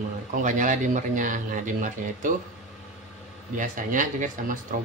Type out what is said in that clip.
Kok nggak nyala dimmernya? Nah, dimmernya itu biasanya juga sama strobe.